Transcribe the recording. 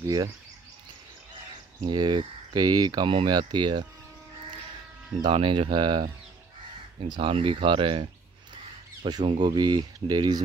है। ये कई कामों में आती है। दाने जो है इंसान भी खा रहे हैं, पशुओं को भी डेयरीज।